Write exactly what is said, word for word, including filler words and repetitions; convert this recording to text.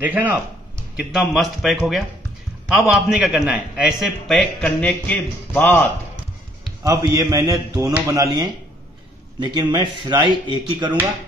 देख रहे हैं ना आप कितना मस्त पैक हो गया। अब आपने क्या करना है, ऐसे पैक करने के बाद अब ये मैंने दोनों बना लिए, लेकिन मैं फ्राई एक ही करूंगा।